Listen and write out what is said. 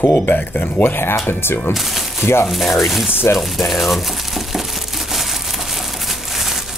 Cool back then. What happened to him? He got married. He settled down.